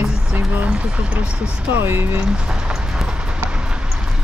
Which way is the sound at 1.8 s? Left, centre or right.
Right.